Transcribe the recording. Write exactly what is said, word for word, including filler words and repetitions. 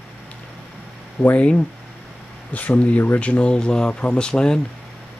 Wayne was from the original uh, Promised Land.